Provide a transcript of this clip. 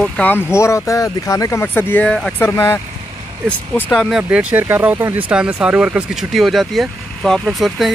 काम हो रहा होता है। दिखाने का मकसद ये है, अक्सर मैं उस टाइम में अपडेट शेयर कर रहा होता हूँ जिस टाइम में सारे वर्कर्स की छुट्टी हो जाती है, तो आप लोग सोचते हैं।